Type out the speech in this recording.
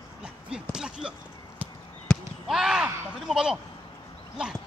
Là, viens, là, tu l'as. Ah, t'as fait mon ballon. Là.